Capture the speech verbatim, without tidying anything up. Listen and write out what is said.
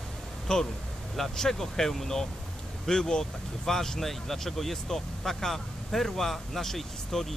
Toruń. Dlaczego Chełmno było takie ważne i dlaczego jest to taka perła naszej historii?